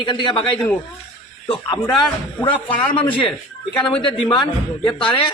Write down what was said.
এখান থেকে বাগাই দিব। তো আমরা পুরা পাড়ার মানুষের এখানের মধ্যে ডিমান্ড যে তারে।